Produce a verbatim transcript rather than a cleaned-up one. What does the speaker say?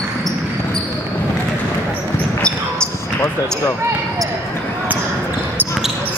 Bust that stuff.